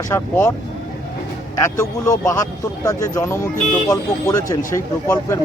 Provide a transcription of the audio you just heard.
আসার পর এতগুলো 72টা যে জনমুখী প্রকল্প করেছেন, সেই প্রকল্পের।